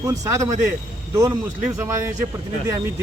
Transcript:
एकूण 7मध्ये 2 मुस्लिम समाजाचे प्रतिनिधी आम्ही.